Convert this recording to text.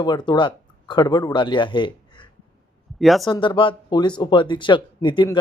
वर्तुळात खळबळ उडाली आहे. या संदर्भात पोलीस उपअधीक्षक नितीन.